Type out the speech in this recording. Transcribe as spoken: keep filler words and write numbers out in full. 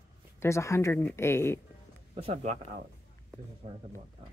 There's a hundred and eight. What's that block out? This is one of the block out.